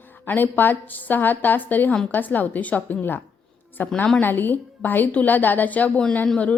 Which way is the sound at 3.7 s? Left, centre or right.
Left.